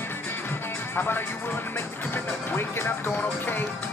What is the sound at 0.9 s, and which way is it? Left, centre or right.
Speech, left.